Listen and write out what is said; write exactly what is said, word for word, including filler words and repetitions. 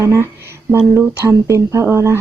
นะ บรรลุธรรมเป็นพระอร